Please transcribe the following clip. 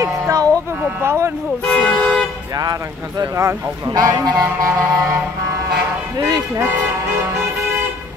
Da oben, wo Bauernhof sind. Ja, dann kannst du ja Aufnahme. Nein. Will ich nicht.